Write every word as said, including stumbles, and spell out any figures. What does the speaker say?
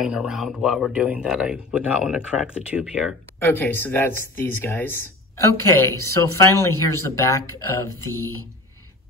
Around while we're doing that. I would not want to crack the tube here. Okay, so that's these guys. Okay, so finally here's the back of the